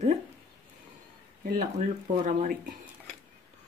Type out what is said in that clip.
எல்லாம் உள்ளே போகிற மாதிரி.